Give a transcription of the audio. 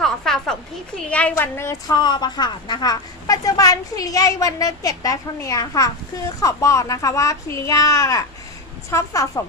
ของสะสมที่พิริยาวันเนอร์ชอบอะค่ะนะคะ ปัจจุบันพิริยาวันเนอร์เก็บได้เท่านี้ค่ะ คือขอบอกนะคะว่าพิริยาอะ ชอบสะสม